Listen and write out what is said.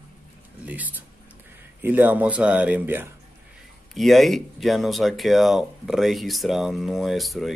Listo. Y le vamos a dar enviar. Y ahí ya nos ha quedado registrado nuestro.